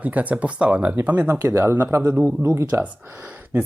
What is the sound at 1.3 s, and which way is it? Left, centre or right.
Speech, right.